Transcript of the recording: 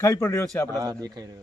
ખાઈ પણ રહ્યો છે આપણા. હા, દેખાઈ રહ્યો.